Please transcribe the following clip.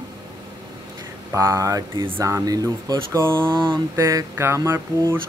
Partizani n'luftë po shkonte, ka marrë pushkë.